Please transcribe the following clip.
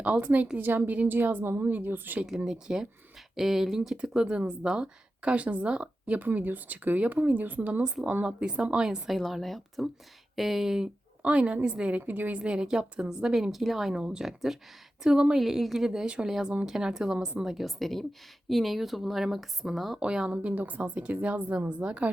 Altına ekleyeceğim birinci yazmamın videosu şeklindeki linki tıkladığınızda karşınıza yapım videosu çıkıyor. Yapım videosunda nasıl anlattıysam aynı sayılarla yaptım. Aynen izleyerek, video izleyerek yaptığınızda benimkiyle aynı olacaktır. Tığlama ile ilgili de şöyle yazmamın kenar tığlamasını da göstereyim. Yine YouTube'un arama kısmına Oya Hanım 1098 yazdığınızda